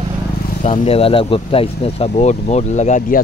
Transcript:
सामने वाला गुप्ता इसने सब बोर्ड मोड लगा दिया।